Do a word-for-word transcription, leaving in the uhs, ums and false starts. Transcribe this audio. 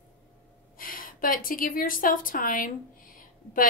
But to give yourself time, but